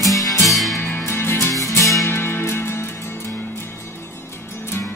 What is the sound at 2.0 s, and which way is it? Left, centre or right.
Music, left.